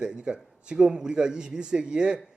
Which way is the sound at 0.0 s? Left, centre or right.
Centre.